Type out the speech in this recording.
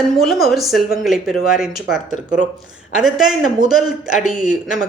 மூலம் அவர் செல்வங்களை பெறுவார் என்று பார்த்திருக்கிறோம். அதைத்தான் இந்த முதல் அடி நமக்கு.